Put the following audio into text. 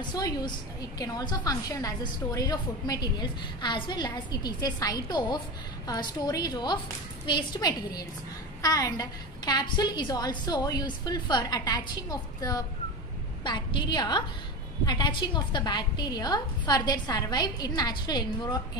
Also use, it can also function as a storage of food materials, as well as it is a site of storage of waste materials. And capsule is also useful for attaching of the bacteria for their survive in natural